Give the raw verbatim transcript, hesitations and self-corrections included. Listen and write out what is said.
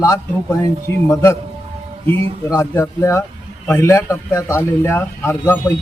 लाख रुपयांची मदत ही राज्यातल्या पहिल्या टप्प्यात आलेल्या अर्जापैकी.